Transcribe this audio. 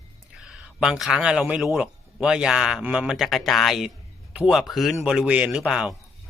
บางครั้งเราไม่รู้หรอกว่ายามันจะกระจายทั่วพื้นบริเวณหรือเปล่า